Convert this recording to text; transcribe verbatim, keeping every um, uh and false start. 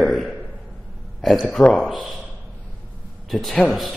At the cross to tell us.